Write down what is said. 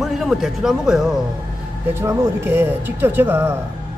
이름은 대추나무고요. 대추나무 이렇게 직접 제가.